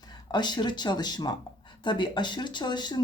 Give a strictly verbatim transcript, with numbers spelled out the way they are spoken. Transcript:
Aşırı çalışma. Tabii aşırı çalışınca